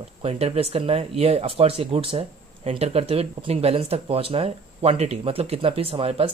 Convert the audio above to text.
को enter press करना है। ये ऑफकोर्स ये गुड्स है, एंटर करते हुए ओपनिंग बैलेंस तक पहुंचना है। क्वांटिटी मतलब कितना पीस हमारे पास।